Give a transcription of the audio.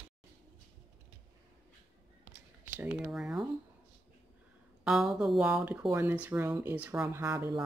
Show you around. All the wall decor in this room is from Hobby